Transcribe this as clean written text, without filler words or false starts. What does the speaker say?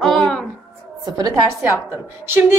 10. Sıfırı ters yaptın. Şimdi